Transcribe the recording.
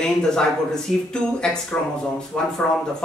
Again, the zygote received two X chromosomes, one from the